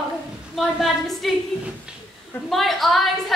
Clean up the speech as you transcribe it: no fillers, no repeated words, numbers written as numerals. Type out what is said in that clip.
My mad mistaking. My eyes